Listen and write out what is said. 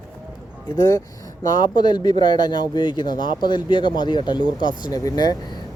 ഇത് 40 LB ബ്രൈഡാണ് ഞാൻ ഉപയോഗിക്കുന്നത്. 40 LB ഒക്കെ മതി കേട്ടോ ലൂർ കാസ്റ്റിന്. പിന്നെ